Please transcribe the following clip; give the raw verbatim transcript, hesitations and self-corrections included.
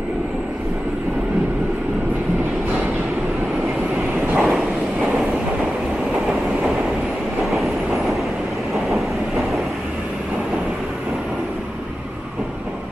(no speech)